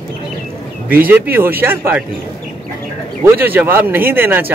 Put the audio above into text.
BJP होशियार party है, वो जो जवाब नहीं देना चाहती।